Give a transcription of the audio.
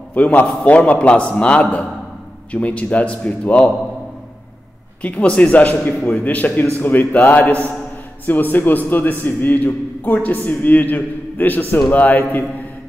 Foi uma forma plasmada de uma entidade espiritual? O que que vocês acham que foi? Deixa aqui nos comentários. Se você gostou desse vídeo, curte esse vídeo, deixa o seu like.